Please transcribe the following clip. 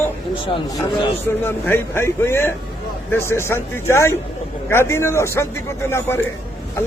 আমরা মুসলমান ভাই ভাই হয়ে দেশে শান্তি চাই, গাদিনের অশান্তি করতে না পারে।